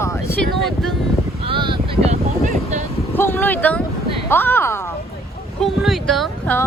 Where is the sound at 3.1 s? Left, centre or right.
Centre.